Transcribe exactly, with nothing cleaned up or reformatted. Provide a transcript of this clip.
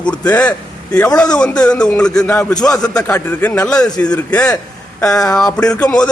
கொடுத்து எவ்வளவு வந்து வந்து உங்களுக்கு நான் விசுவாசத்தை காட்டியிருக்கு, நல்லது செய்திருக்கு. அஹ் அப்படி இருக்கும்போது.